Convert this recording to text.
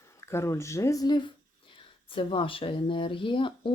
Король жезлів — це ваша енергія.